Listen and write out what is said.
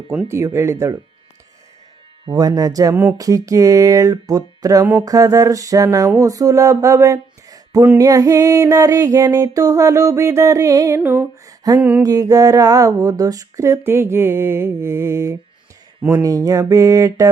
ಕುಂತಿಯು ಹೇಳಿದಳು. ವನಜಮುಖಿ ಕೇಳ್, ಪುತ್ರ ಮುಖ ದರ್ಶನವು ಸುಲಭವೇ, ಪುಣ್ಯಹೀನರಿಗೆನಿತು ಹಲುಬಿದರೇನು ಹಂಗಿಗರಾವು ದುಷ್ಕೃತಿಗೆ. ಮುನಿಯ ಬೇಟ.